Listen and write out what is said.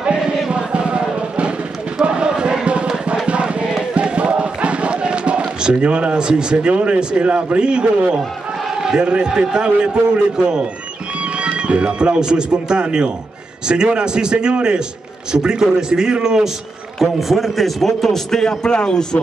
Señoras y señores, el abrigo del respetable público. El aplauso espontáneo. Señoras y señores, suplico recibirlos con fuertes votos de aplauso.